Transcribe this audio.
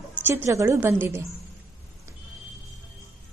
ಚಿತ್ರಗಳು ಬಂದಿವೆ.